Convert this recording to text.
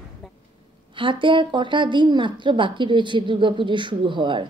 হাতে আর কটা দিন মাত্র বাকি রয়েছে দুর্গাপুজো শুরু হওয়ার।